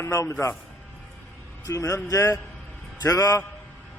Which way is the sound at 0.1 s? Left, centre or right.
Left.